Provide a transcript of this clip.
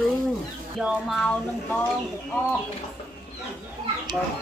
យកមកនឹងផងទាំងអស់។